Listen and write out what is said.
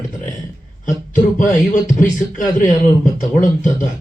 ಮಾಡಿದ್ರೆ 10 ರೂಪಾಯಿ 50 ಪೈಸಕ್ಕಾದರೂ ಯಾರು ತಗೊಳ್ಳೋಂಥದ್ದು.